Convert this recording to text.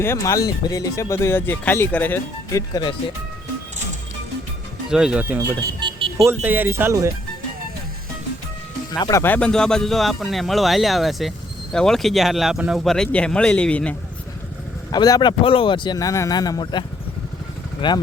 છે, માલની જ ભરેલી છે, બધું હજી ખાલી કરે છે, ફિટ કરે છે. જોઈ જો તમે બધા, ફૂલ તૈયારી ચાલુ છે. અને આપણા ભાઈબંધો આ બાજુ જો આપણને મળવા હાલ્યા આવે છે, તો ઓળખી ગયા એટલે આપણને ઊભા રહી ગયા છે, મળી લેવી ને. આ બધા આપણા ફોલોવર છે, નાના નાના મોટા. રામ.